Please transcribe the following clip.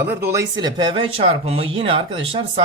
Dolayısıyla PV çarpımı yine arkadaşlar.